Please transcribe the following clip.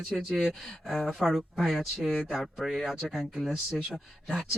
যে ফারুক ভাই আছে, তারপরে রাজ্জাক আঙ্কেল আছে। রাজ্জাক।